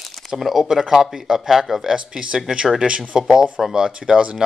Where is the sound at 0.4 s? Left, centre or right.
Centre.